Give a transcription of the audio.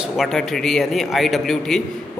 Water treaty यानी IWT।